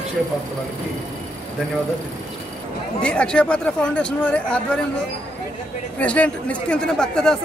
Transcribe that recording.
అక్షయ పాత్ర వాళ్ళకి ధన్యవాదాలు తెలియజేస్తున్నాను. The Akshaya Patra foundation వారి ఆధ్వర్యంలో ప్రెసిడెంట్ నిష్కించిన భక్తదాస్.